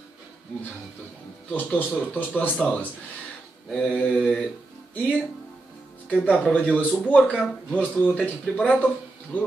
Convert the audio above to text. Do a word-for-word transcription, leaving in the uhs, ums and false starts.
То, что, что, то, что осталось. И когда проводилась уборка, множество вот этих препаратов, ну,